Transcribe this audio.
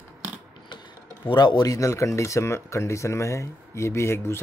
पूरा original condition में है। ये भी एक दूसरा।